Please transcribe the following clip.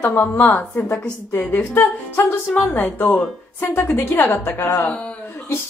たまんま洗濯してて、で、蓋ちゃんと閉まんないと洗濯できなかったから、一